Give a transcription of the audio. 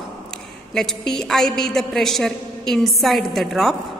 Let Pi be the pressure inside the drop.